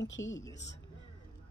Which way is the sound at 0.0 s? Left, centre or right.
Left.